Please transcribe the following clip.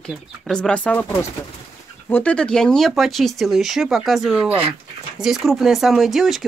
Разбросала просто. Вот этот я не почистила, еще и показываю вам. Здесь крупные самые девочки.